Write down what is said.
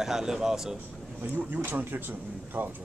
How I live also. Now you return kicks in college, right?